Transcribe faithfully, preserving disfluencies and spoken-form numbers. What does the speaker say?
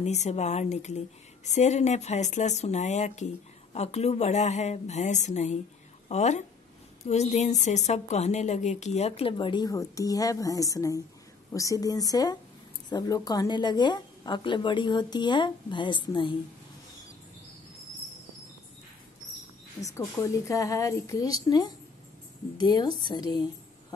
से बाहर निकली। शेर ने फैसला सुनाया कि अकलू बड़ा है, भैंस नहीं। और उस दिन से सब कहने लगे कि अक्ल बड़ी होती है, भैंस नहीं। उसी दिन से सब लोग कहने लगे अक्ल बड़ी होती है, भैंस नहीं। इसको को लिखा है हरिकृष्ण देव सरे।